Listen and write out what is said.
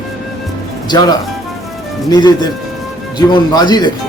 যারা নিজেদের জীবন বাজি রেখে।